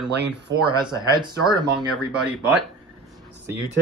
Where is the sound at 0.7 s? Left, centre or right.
Centre.